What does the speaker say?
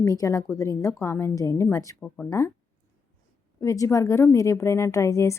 మీకు ఎలా కుదిరిందో కామెంట్ చేయండి మర్చిపోకుండా. వెజ్ బర్గరు మీరు ఎప్పుడైనా ట్రై చేసి.